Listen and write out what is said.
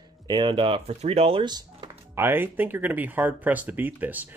And for $3, I think you're going to be hard-pressed to beat this.